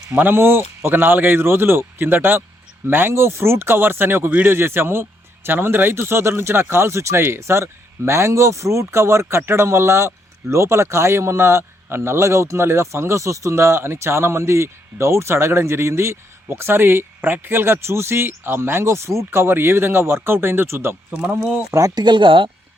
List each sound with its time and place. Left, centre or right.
0.2 s a man's voice: right
4.3 s speech: centre
4.5 s a man's voice: right
21.1 s speech: right
21.7 s speech: right
21.9 s speech: right